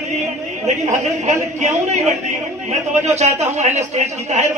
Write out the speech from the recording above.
लेकिन हजरत गल क्यों नहीं बनती? मैं तवज्जो चाहता हूँ अहले स्टेज की। ताहिर।